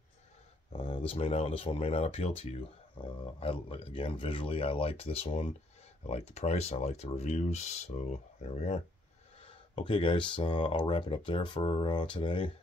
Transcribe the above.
This one may not appeal to you. Again, visually, I liked this one. I liked the price. I liked the reviews. So there we are. Okay, guys, I'll wrap it up there for today.